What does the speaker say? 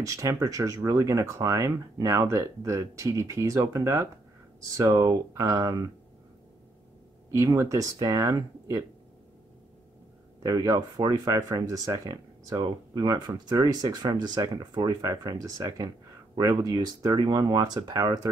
Temperature is really going to climb now that the TDP's opened up. So even with this fan, there we go, 45 frames a second. So we went from 36 frames a second to 45 frames a second. We're able to use 31 watts of power,